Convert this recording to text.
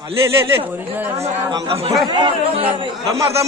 ले ले ले. दमार दम.